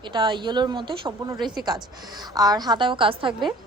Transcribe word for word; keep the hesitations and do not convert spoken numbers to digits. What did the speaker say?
এটা ইয়েলোর মধ্যে সম্পূর্ণ ড্রেসই কাজ, আর হাতায়ও কাজ থাকবে।